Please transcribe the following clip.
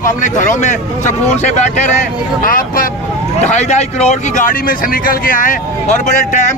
अपने घरों में सुकून से बैठे रहें। आप 2.5-2.5 करोड़ की गाड़ी में से निकल के आए और बड़े टाइम।